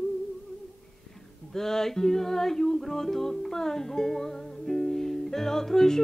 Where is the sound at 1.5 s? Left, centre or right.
Centre.